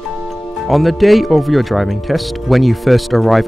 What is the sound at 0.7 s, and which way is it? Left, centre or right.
Speech, centre.